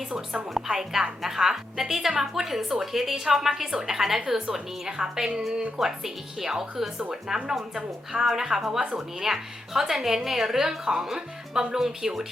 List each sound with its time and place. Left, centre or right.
0.7 s a woman's voice: centre
5.8 s speech: centre
6.4 s a woman's voice: centre